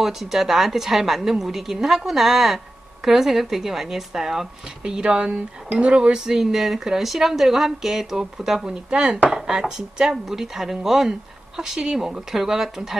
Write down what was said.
진짜 나한테 잘 맞는 물이긴 하구나. 그런 생각 되게 많이 했어요. 이런 눈으로 볼 수 있는 그런 실험들과 함께 또 보다 보니까 아, 진짜 물이 다른 건 확실히 뭔가 결과가 좀